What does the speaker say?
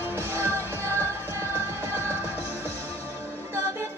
Ta biết.